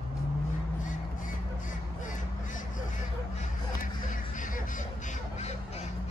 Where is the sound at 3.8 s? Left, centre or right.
Left.